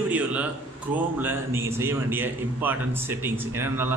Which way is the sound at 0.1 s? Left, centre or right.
Centre.